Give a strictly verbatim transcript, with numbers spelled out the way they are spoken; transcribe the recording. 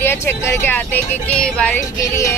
Check करके आते हैं क्योंकि बारिश गिरी है।